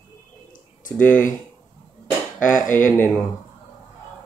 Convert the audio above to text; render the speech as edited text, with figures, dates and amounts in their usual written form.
Today, ɛyɛ nnɛ no.